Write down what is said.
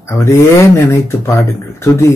அவரே நினைத்து பாடுங்கள். துதி.